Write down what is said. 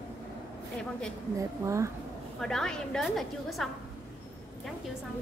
Đẹp không chị? Đẹp quá. Hồi đó em đến là chưa có xong, gắn chưa xong.